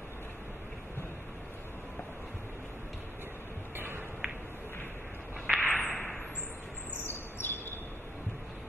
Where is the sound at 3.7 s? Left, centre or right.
Right.